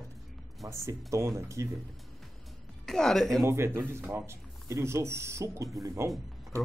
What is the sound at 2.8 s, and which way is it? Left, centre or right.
Speech, centre.